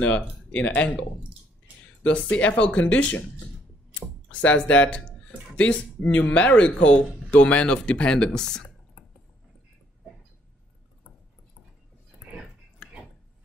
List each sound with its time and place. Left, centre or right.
0.0 s speech: left
0.6 s speech: left
2.0 s speech: left
4.3 s speech: left